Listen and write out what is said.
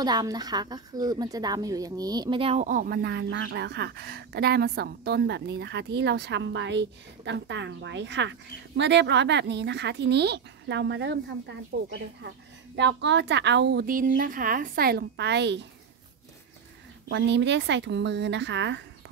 ดำนะคะ ก็คือมันจะดำอยู่อย่างนี้ ไม่ได้เอาออกมานานมากแล้วค่ะ ก็ได้มา2ต้นแบบนี้นะคะ ที่เราชำใบต่างๆไว้ค่ะ เมื่อเรียบร้อยแบบนี้นะคะ ทีนี้เรามาเริ่มทำการปลูกกันเลยค่ะ เราก็จะเอาดินนะคะ ใส่ลงไป วันนี้ไม่ได้ใส่ถุงมือนะคะ